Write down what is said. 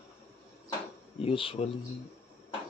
Usually.